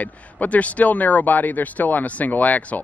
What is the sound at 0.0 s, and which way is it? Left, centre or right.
Speech, left.